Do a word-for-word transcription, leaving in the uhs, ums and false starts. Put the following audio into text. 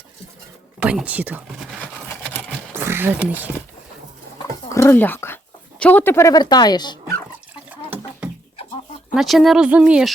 Бандіто. Вредний. Кроляка. Чого ти перевертаєш? Наче не розумієш.